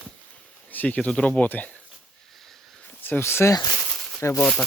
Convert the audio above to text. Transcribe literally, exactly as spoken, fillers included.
Скільки тут роботи. Це все треба отак.